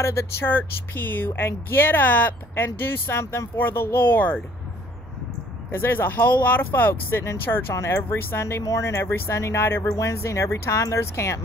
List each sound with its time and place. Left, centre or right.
0.0 s speech: left
5.7 s speech: left
7.7 s speech: left
9.0 s speech: left
9.8 s speech: left